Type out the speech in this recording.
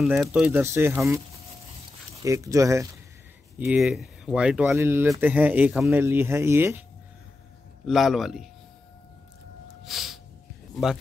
है। तो इधर से हम एक जो है ये वाइट वाली ले लेते हैं, एक हमने ली है ये लाल वाली। बाकी।